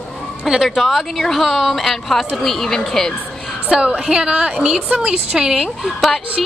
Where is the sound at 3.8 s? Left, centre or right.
Right.